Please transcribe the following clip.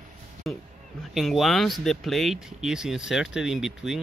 And once the plate is inserted in between